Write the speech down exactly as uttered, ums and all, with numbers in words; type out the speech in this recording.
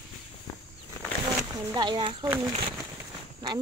Thôi, mình đợi là không.